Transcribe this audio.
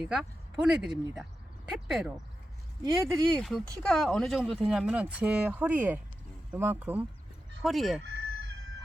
저희가 보내드립니다. 택배로. 얘들이 그 키가 어느 정도 되냐면은 제 허리에 요만큼 허리에.